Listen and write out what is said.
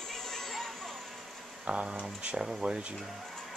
Sheva, what did you...